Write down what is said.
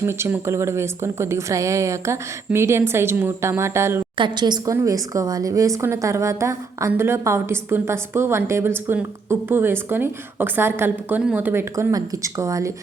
మిర్చి ముక్కలు కూడా వేసుకొని కొద్దిగా ఫ్రై అయ్యాక మీడియం సైజు 3 టమాటాలు కట్ చేసుకొని వేసుకోవాలి. వేసుకున్న తర్వాత అందులో పావు టీ స్పూన్ పసుపు, 1 టేబుల్ స్పూన్ ఉప్పు వేసుకొని ఒకసారి కలుపుకొని మూత పెట్టుకొని మగ్గించుకోవాలి.